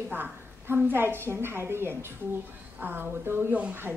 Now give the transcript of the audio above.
吧，他们在前台的演出啊，我都用很。